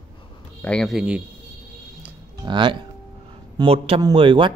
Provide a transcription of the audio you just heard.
Đấy, anh em thể nhìn. Đấy. 110W.